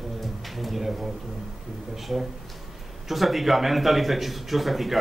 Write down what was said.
Mennyire voltunk képesek. Čo sa týka mentality, čo sa týka